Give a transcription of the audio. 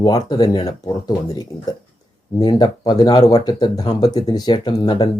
വാർത്ത തന്നെയാണ് പുറത്തു വന്നിരിക്കുന്നത്. നീണ്ട 16 വർഷത്തെ ദാമ്പത്യത്തിന് ശേഷം നടൻ